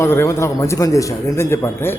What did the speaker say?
రేవంత్ ఒక మంచి పని చేశాడు. ఏంటని చెప్పంటే.